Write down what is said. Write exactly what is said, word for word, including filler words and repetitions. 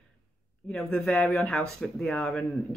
You know, they vary on how strict they are, and